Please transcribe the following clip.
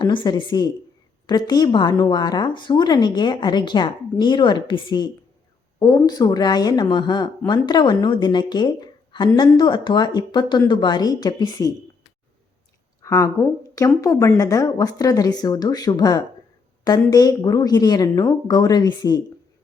ಅನುಸರಿಸಿ. ಪ್ರತಿ ಭಾನುವಾರ ಸೂರ್ಯನಿಗೆ ಅರ್ಘ್ಯ ನೀರು ಅರ್ಪಿಸಿ. ಓಂ ಸೂರ್ಯಾಯ ನಮಃ ಮಂತ್ರವನ್ನು ದಿನಕ್ಕೆ 11 ಅಥವಾ 21 ಬಾರಿ ಜಪಿಸಿ. ಹಾಗೂ ಕೆಂಪು ಬಣ್ಣದ ವಸ್ತ್ರ ಧರಿಸುವುದು ಶುಭ. ತಂದೆ, ಗುರು ಹಿರಿಯರನ್ನು ಗೌರವಿಸಿ.